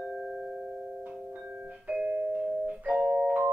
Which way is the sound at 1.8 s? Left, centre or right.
Right.